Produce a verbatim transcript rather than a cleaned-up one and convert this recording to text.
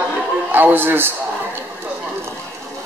I was just.